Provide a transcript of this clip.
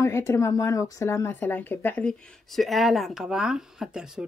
Waxay tiri: "Maamuwaana, waa ku salaamaa, salaanka bacdi, su-aalaan qabaa haddaa soo."